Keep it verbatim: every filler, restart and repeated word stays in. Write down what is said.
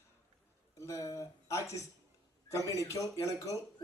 இந்த ஆக்சிஸ் கம்பெனிக்கும் எனக்கும்.